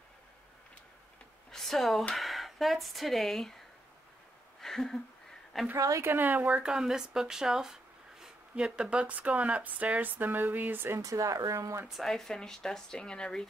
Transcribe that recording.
So that's today. I'm probably gonna work on this bookshelf, get the books going upstairs, the movies into that room once I finish dusting and everything.